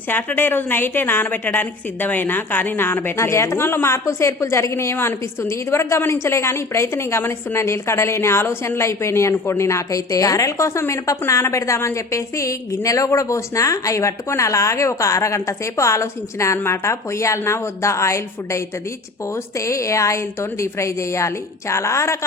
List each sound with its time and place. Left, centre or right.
0.1 s a woman's voice: left